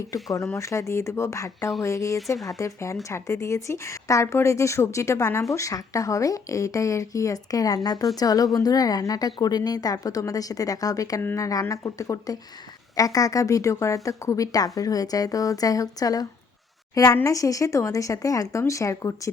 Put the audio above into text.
একটু গরম মশলা দিয়ে দেবো। ভাতটাও হয়ে গিয়েছে, ভাতের ফ্যান ছাড়তে দিয়েছি। তারপরে যে সবজিটা বানাবো, শাকটা হবে, এটাই আর কি আজকে রান্না। তো চলো বন্ধুরা, রান্নাটা করে নেই, তারপর তোমাদের সাথে দেখা হবে। কেননা রান্না করতে করতে একা একা ভিডিও করাটা খুবই টাফের হয়ে যায়। তো যাই হোক, চলো রান্না শেষে তোমাদের সাথে একদম শেয়ার করছি।